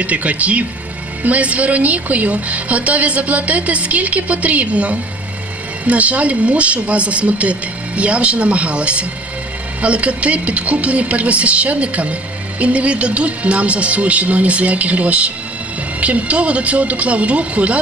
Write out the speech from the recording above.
Катів. Ми з Веронікою готові заплатити скільки потрібно. На жаль, мушу вас засмутити. Я вже намагалася. Але кати підкуплені первосвященниками і не віддадуть нам засудженого ні за які гроші. Крім того, до цього доклав руку.